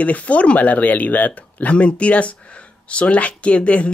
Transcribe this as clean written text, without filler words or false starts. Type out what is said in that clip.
Deforma la realidad. Las mentiras son las que